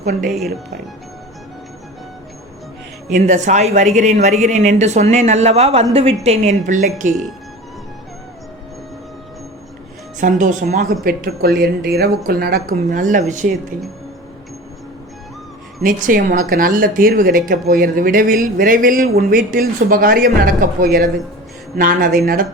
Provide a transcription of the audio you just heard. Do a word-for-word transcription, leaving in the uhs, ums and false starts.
கொண்டே இருப்பாய். இந்த சாய் வருகிறேன் வருகிறேன் என்று சொன்னேன் அல்லவா, வந்துவிட்டேன் என் பிள்ளைக்கு. சந்தோஷமாக பெற்றுக்கொள் என்று இரவுக்குள் நடக்கும் நல்ல விஷயத்தை. நிச்சயம் உனக்கு நல்ல தீர்வு கிடைக்கப் போகிறது. விரைவில் விரைவில் உன் வீட்டில் சுபகாரியம் நடக்கப் போகிறது. நான் அதை நட.